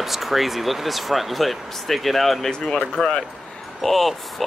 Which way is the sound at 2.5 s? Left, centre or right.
Left.